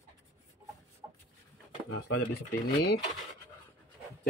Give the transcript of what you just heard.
Nah, setelah jadi seperti ini,